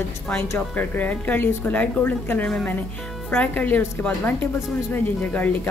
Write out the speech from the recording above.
Fine chop करके add कर लिया। इसको light golden colour में मैंने फ्राई कर लिया। उसके बाद 1 टेबलस्पून इसमें जिंजर गार्लिक का।